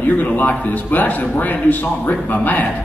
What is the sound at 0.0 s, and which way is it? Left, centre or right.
A man's voice, left.